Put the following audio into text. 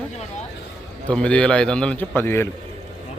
9,500 నుంచి 10,000.